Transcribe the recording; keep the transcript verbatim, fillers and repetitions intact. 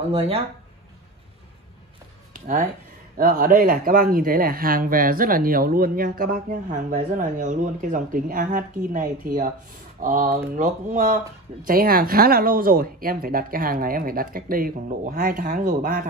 Mọi người nhá. Đấy, ở đây là các bác nhìn thấy là hàng về rất là nhiều luôn nhá các bác nhá, hàng về rất là nhiều luôn. Cái dòng kính a hát Kin này thì uh, nó cũng uh, cháy hàng khá là lâu rồi. Em phải đặt cái hàng này, em phải đặt cách đây khoảng độ hai tháng rồi, ba tháng.